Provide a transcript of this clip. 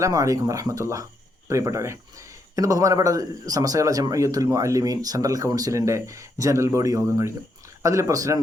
അസ്സലാമു അലൈക്കും വറഹ്മത്തുള്ളാഹി. പ്രിയപ്പെട്ടവരെ, ഇന്ന് ബഹുമാനപ്പെട്ട സമസ്ത കേരള ജംഇയ്യത്തുൽ മുഅല്ലിമീൻ സെൻട്രൽ കൗൺസിലിൻ്റെ ജനറൽ ബോഡി യോഗം കഴിഞ്ഞു. അതിൽ പ്രസിഡന്റ്.